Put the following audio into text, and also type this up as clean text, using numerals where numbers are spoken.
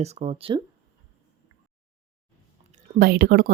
చేసుకోవచ్చు. బయట కూడా.